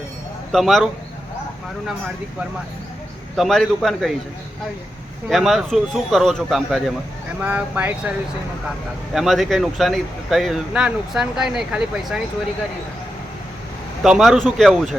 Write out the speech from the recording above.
તમારું? મારું નામ હાર્દિક પરમાર. તમારી દુકાન કઈ છે? એમાં શું શું કરો છો કામકાજ એમાં? એમાં બાઇક સર્વિસિંગનું કામકાજ. એમાંથી કંઈ નુકસાની કઈ? ના, નુકસાન કંઈ નહીં, ખાલી પૈસાની ચોરી કરી છે. તમારું શું કહેવું છે?